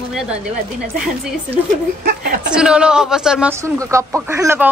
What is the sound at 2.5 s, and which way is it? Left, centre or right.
A woman's voice, centre.